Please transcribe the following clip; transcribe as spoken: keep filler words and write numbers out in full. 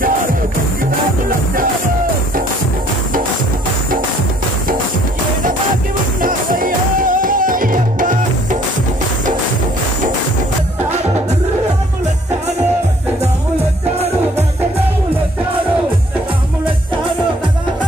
ఏడబాకి ఉన్నావయ్యో Ayyappa.